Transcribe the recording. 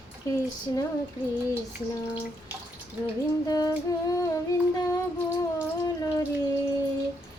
কৃষ্ণ কৃষ্ণ গোবিন্দ গোবিন্দ বল রে।